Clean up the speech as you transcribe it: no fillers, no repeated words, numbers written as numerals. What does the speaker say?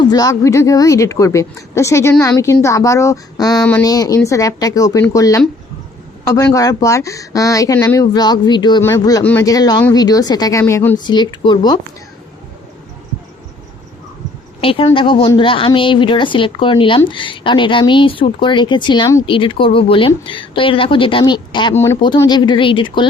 Blog video কীভাবে edit করবে। তো সেই জন্য আমি কিন্তু আবারও মানে ইনশট অ্যাপটাকে ওপেন করলাম। ওপেন করার পর এখানে আমি ব্লগ ভিডিও মানে যেটা লং ভিডিও সেটাকে আমি এখন সিলেক্ট করব। এখানে দেখো বন্ধুরা, আমি এই ভিডিওটা সিলেক্ট করে নিলাম, কারণ এটা আমি শ্যুট করে রেখেছিলাম এডিট করব বলে। তো এটা দেখো, যেটা আমি অ্যাপ মানে প্রথম যে ভিডিওটা এডিট করলাম।